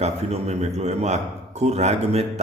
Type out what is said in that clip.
કાફીનો મેં મેકલું, એમાં આખો રાગ મેં.